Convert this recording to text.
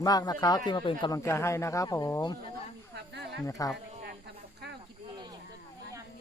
มากนะครับ ที่มาเป็นกำลังใจให้นะครับผม นี่ครับ การทำกับข้าวกินเอง